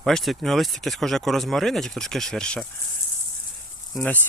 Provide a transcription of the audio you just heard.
Бачите, у нього листя таке схоже, як у розмарина, тільки трошки ширше.